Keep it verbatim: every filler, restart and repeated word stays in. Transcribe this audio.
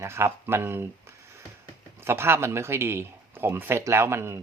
นะครับ มัน สภาพมันไม่ค่อยดี ผมเซตแล้วมัน